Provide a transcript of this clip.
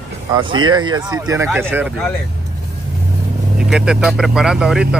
Así es y así tiene que ser, digo. ¿Y qué te estás preparando ahorita?